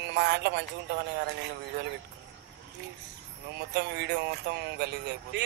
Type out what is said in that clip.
మా దాంట్లో మంచిగా ఉంటావని కదా నేను వీడియోలు పెట్టుకున్నా. నువ్వు మొత్తం వీడియో మొత్తం గలీజ్ అయిపోతుంది.